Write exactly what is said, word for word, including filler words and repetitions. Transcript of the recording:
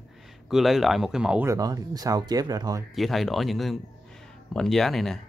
Cứ lấy lại một cái mẫu rồi đó thì sao chép ra thôi, chỉ thay đổi những cái mệnh giá này nè.